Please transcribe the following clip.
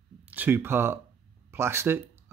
Two-part plastic.